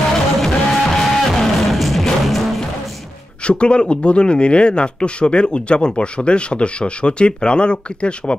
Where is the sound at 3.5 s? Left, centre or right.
Left.